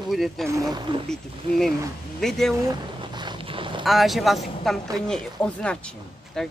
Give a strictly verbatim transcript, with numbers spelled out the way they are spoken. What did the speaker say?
Budete moct být v mém videu a že vás tam klidně i označím. Tak.